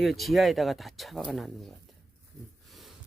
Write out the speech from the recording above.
지하에다가 다 처박아 놨는 것 같아.